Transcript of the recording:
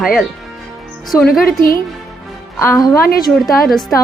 ઘાયલ. સોનગઢથી આહવાને જોડતા રસ્તા.